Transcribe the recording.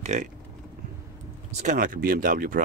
Okay, it's kind of like a BMW.